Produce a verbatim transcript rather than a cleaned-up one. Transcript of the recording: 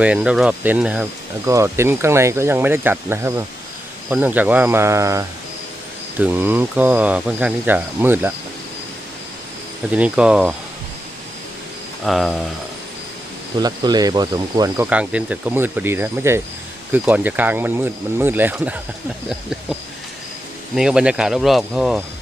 เวณรอบๆเต็นท์นะครับ แล้วก็เต็นท์ข้างในก็ยังไม่ได้จัดนะครับ เพราะเนื่องจากว่ามา ถึงก็ค่อนข้างที่จะมืดแล้ว แล้วทีนี้ก็ อ่า ทุลักทุเลพอสมควรก็กางเต็นท์เสร็จก็มืดพอดีนะไม่ใช่คือก่อนจะกางมันมืดมันมืดแล้วนะ นี่ก็บรรยากาศรอบๆก็